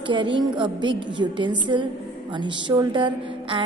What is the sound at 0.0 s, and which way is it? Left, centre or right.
A woman's voice, right.